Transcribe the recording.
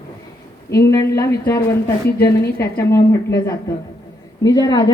इंग्लंडला विचारवंताची जननी त्याच्यामुळं म्हटलं जातं. मी ज्या राजा